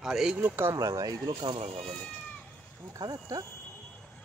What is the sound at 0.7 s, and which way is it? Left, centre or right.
Speech, right.